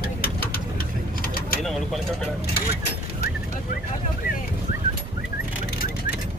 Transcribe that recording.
You know, look on the crocodile.